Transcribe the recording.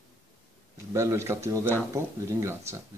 Il bello e il cattivo tempo vi ringrazia.